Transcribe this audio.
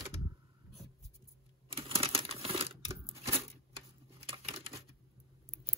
(no speech)